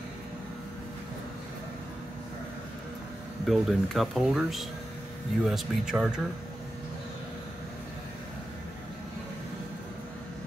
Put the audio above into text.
Built-in cup holders, USB charger.